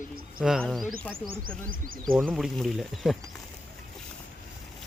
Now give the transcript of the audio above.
ஆ ஆ. ஜோடி பாட்டு ஒரு கதவு பிடிக்கல. ஒன்றும் பிடிக்க முடியல.